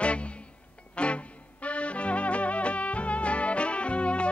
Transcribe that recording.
(no speech)